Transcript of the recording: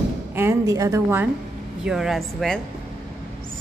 And the other one here as well.